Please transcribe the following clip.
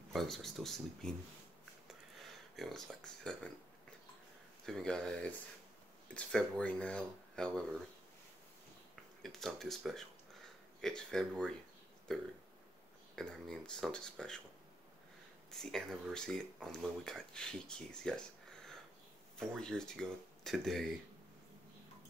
Brothers are still sleeping. It was like 7. So guys, it's February now. However, it's something special. It's February 3rd, and that means something special. It's the anniversary on when we got Cheekies. Yes, 4 years to go today.